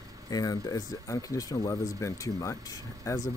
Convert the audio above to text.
And as unconditional love has been too much as of